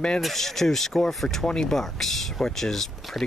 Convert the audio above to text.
Managed to score for 20 bucks, which is pretty